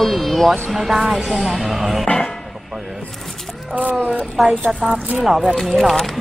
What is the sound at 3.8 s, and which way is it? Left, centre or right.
Speech, right.